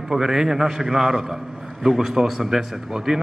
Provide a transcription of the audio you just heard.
Poverenje našeg naroda dugo 180 godina.